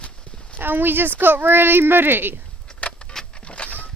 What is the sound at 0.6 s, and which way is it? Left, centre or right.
Speech, right.